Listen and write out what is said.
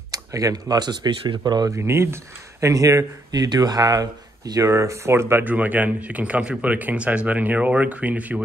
Again, lots of space for you to put all of your needs. In here, you do have your fourth bedroom. Again, you can comfortably put a king size bed in here or a queen if you